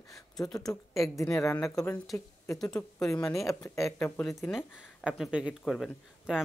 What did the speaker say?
যতটুকু একদিনে রান্না করবেন ঠিক এতটুকু পরিমাণে আপনি একটা পলিথিনে আপনি প্যাকেট করবেন। তো।